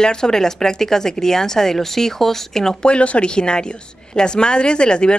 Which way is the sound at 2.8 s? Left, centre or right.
Left.